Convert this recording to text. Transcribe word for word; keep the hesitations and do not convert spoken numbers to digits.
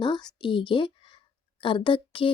ಹೀಗೆ ಅರ್ಧಕ್ಕೆ.